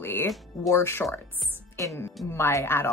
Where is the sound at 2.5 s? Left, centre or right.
Left.